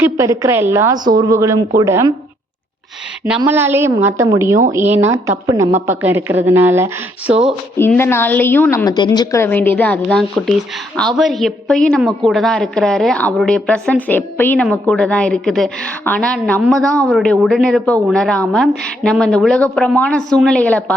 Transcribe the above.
இப்போ இருக்கிற எல்லா சோர்வுகளும் கூட நம்மளாலே மாற்ற முடியும். ஏன்னா தப்பு நம்ம பக்கம் இருக்கிறதுனால. ஸோ இந்த நாள்லையும் நம்ம தெரிஞ்சுக்கிற வேண்டியது அதுதான் குட்டீஸ். அவர் எப்பயும் நம்ம கூட தான் இருக்கிறாரு. அவருடைய ப்ரெசன்ஸ் எப்பயும் நம்ம கூட தான் இருக்குது. ஆனால் நம்ம தான் அவருடைய உடனிருப்பை உணராமல் நம்ம இந்த உலகப்புறமான சூழ்நிலைகளை.